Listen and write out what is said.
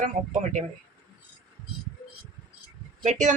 ഒപ്പം വെട്ടിയാൽ മതി. വെട്ടി.